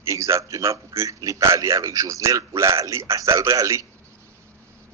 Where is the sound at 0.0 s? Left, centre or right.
Right.